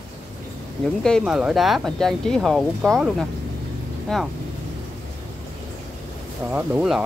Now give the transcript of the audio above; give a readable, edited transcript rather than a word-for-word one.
Những cái mà loại đá mà trang trí hồ cũng có luôn nè, thấy không? Đó, đủ loại.